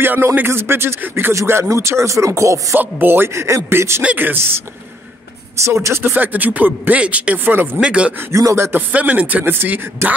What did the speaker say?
Y'all know niggas bitches? Because you got new terms for them called fuck boy and bitch niggas. So just the fact that you put bitch in front of nigga, you know that the feminine tendency